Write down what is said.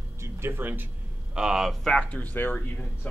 Do different factors there, even some.